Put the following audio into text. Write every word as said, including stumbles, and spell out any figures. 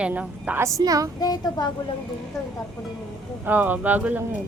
Ano, taas na. Hindi, ito bago lang din ito. Yung tarpaulin nito. Oo, bago lang yun.